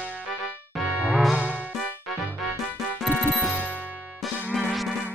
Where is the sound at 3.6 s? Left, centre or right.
Right.